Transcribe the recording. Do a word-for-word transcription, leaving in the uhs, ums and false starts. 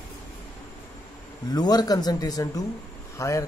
Lower concentration to higher.